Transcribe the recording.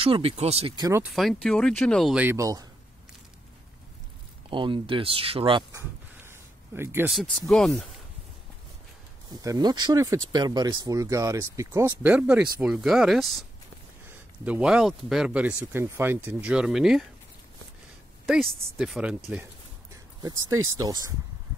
Sure, because I cannot find the original label on this shrub. I guess it's gone. And I'm not sure if it's Berberis vulgaris, because Berberis vulgaris, the wild berberis you can find in Germany, tastes differently. Let's taste those.